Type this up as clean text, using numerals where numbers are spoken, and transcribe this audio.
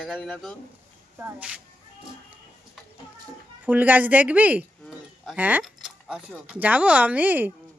দেখালি না তো। ফুল গাছ দেখবি? হ্যাঁ, আসো। যাবো আমি।